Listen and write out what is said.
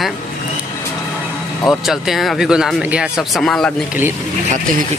और चलते हैं, अभी गोदाम में गया है सब सामान लादने के लिए। आते हैं कि।